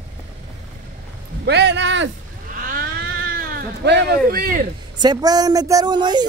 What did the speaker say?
Buenas. ¿Podemos subir? ¿Se puede meter uno ahí?